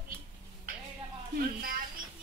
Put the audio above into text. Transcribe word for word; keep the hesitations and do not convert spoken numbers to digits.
হুম।